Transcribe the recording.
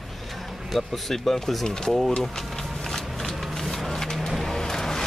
Ela possui bancos em couro.